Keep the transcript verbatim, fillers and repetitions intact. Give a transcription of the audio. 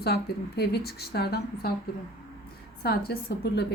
Uzak durun. Fevri çıkışlardan uzak durun. Sadece sabırla.